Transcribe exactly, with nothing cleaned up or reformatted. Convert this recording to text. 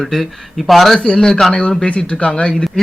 சொல்லிட்டு இப்போ அரசியல் இருக்க அனைவரும் பேசிட்டு இருக்காங்க. இது.